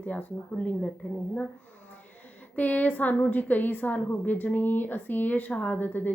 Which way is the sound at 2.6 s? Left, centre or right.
Left.